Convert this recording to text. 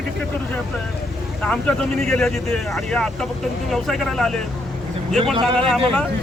Dictate करू शकत नाही. आमच्या जमिनी गेल्या तिथे आणि या आता फक्त तिथे व्यवसाय करायला आले. हे कोण सांगायला आम्हाला?